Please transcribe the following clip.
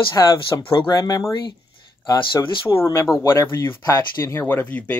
Does have some program memory, so this will remember whatever you've patched in here, whatever you've